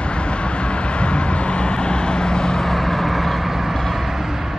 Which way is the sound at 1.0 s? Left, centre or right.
Left.